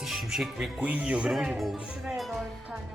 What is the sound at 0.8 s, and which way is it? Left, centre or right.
Speech, right.